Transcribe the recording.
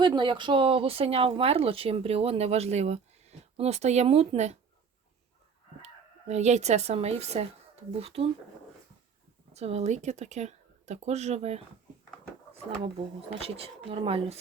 Видно, якщо гусеня вмерло чи ембріон, неважливо. Воно стає мутне, яйце саме і все. То бовтун. Це велике таке, також живе. Слава Богу, значить, нормально.